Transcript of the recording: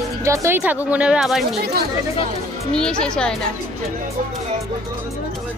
যতই থাকুক মনে হবে আবার নিয়ে শেষ হয় না।